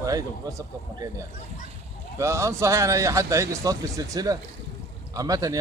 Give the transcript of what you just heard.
هايجه، ما بتبقاش ثابتة في مكان يعني. فانصح يعني اي حد هيجي يصطاد في السلسلة عامة.